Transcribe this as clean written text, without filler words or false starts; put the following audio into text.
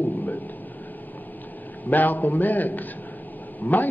Movement. Malcolm X might